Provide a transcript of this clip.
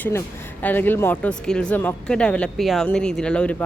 അല്ലെങ്കിൽ മോട്ടോർ സ്കിൽസും ഒക്കെ ഡെവലപ്പ് ചെയ്യാവുന്ന രീതിയിലുള്ള ഒരുപാട്.